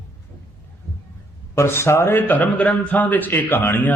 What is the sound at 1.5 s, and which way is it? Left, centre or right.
A man's voice, left.